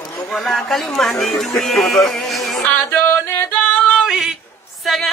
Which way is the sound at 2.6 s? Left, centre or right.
Left.